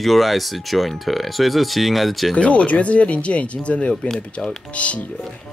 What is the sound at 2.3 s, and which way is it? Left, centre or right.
Speech, left.